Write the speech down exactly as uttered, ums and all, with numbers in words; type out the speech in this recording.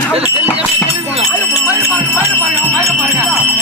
மயிரை பாருங்க, மயிரை பாருங்க, மயிரை பாருங்க.